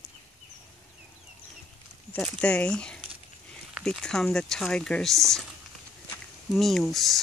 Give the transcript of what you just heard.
That they become the tiger's meals.